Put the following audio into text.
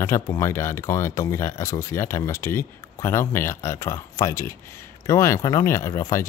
နောက်ထပ်ပုံမိုက်တာဒီကောင်ရဲ့သုံးပေးထား SoC က Dimensity 9200 Ultra 5G။ ပြောရရင်9200 Ultra 5G။